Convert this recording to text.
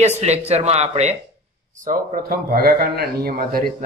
લેક્ચરમાં આપણે સૌપ્રથમ ભાગાકારના નિયમ આધારિત.